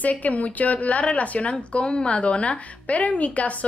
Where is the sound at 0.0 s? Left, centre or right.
Left.